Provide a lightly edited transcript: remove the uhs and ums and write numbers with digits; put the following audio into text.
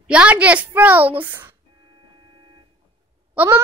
Y'all just froze. Well, my